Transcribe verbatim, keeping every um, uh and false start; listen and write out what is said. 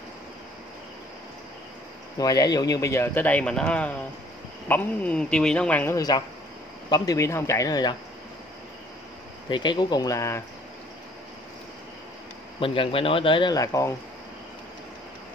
Ngoài giả dụ như bây giờ tới đây mà nó bấm tivi nó không ăn nữa thì sao? Bấm tivi nó không chạy nữa thì sao? Thì cái cuối cùng là mình cần phải nói tới đó là con.